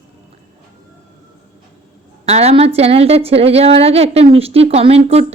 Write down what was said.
আর আমার চ্যানেলটা ছেড়ে যাওয়ার আগে একটা মিষ্টি কমেন্ট করতে।